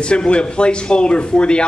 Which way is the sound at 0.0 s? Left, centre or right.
Left.